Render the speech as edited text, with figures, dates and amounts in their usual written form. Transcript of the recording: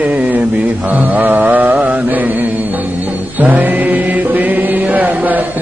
બિહાને. સૈ.